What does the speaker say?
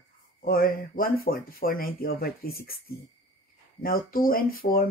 Or 1/4, 490 over 360. Now, 2 and 4.